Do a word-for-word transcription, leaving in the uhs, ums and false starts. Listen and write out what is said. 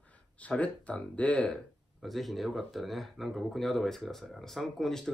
喋ったんで、まあ、ぜひね、よかったらね、なんか僕にアドバイスください。あの、参考にして。